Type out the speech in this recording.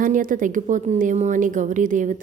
ప్రాధాన్యత తగ్గిపోతుందేమో అని గౌరీదేవత.